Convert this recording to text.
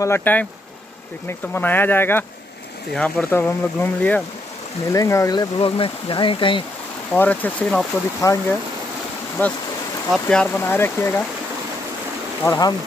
वाला time, picnic तो मनाया जाएगा। तो यहाँ पर तो अब हम लोग घूम लिए, मिलेंगे अगले ब्लॉग में, जाएंगे कहीं और अच्छे सीन आपको दिखाएंगे। बस आप प्यार बनाए रखिएगा और हम।